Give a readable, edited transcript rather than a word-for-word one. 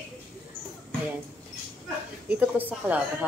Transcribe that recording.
Ayan. Dito to sa clubhouse.